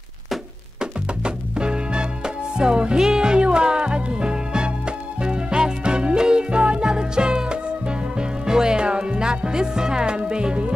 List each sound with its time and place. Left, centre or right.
0.7 s music: right